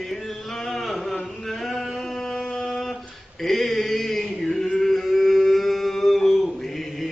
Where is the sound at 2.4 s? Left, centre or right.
Left.